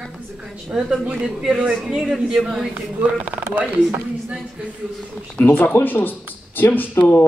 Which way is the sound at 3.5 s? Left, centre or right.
Right.